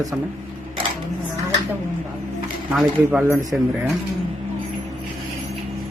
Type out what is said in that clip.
சொன்னேன். நாளைக்கு போய் பால் வண்டி சேர்ந்துரு.